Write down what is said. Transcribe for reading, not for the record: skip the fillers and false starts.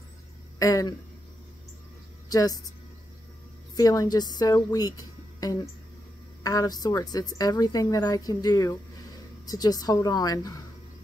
And just feeling just so weak and out of sorts. It's everything that I can do to just hold on.